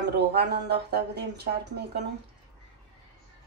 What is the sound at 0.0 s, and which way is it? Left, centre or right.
Speech, right.